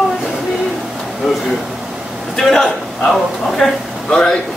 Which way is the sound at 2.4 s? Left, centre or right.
Centre.